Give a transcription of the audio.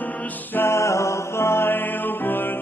Shall thy work.